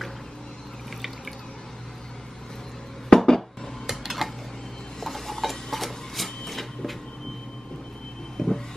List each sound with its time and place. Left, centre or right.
3.1 s a sound: centre
3.8 s dishes: centre
5.0 s printer: centre
8.4 s vehicle: centre